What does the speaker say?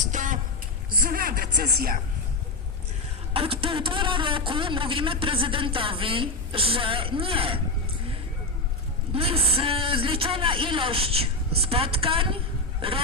To zła decyzja. Od półtora roku mówimy prezydentowi, że nie. Niezliczona ilość spotkań,